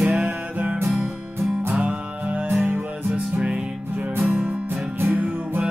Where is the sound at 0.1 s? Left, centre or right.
Right.